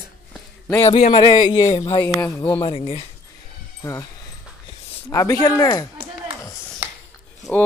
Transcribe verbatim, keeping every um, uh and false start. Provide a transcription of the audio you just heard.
नहीं, अभी हमारे ये भाई हैं वो मारेंगे। हाँ, आप भी खेल रहे हैं? ओ।